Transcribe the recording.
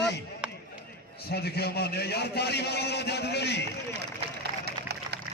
صدقے مانے یار، تاڑی مارو ذرا جٹ دے لئی۔